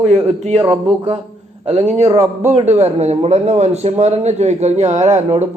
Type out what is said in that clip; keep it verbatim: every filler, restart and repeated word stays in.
എത്തിയ റബ്ബുക്ക, അല്ലെങ്കിൽ ഇനി റബ്ബ് വിട്ട് വരണം. നമ്മൾ തന്നെ മനുഷ്യന്മാരെന്നെ ചോദിക്കാം, ഇനി ആരാ എന്നോട്?